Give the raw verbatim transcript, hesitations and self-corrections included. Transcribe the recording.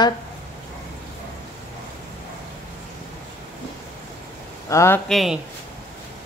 Okay.